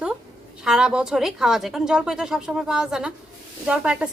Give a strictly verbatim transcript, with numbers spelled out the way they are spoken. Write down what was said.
সারা বছরই খাওয়া যায়, কারণ জলপাই তো সবসময় পাওয়া যায় না। জলপাই একটা।